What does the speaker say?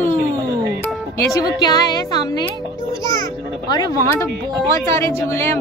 यशी वो क्या है सामने? अरे वहाँ तो बहुत सारे झूले हैं।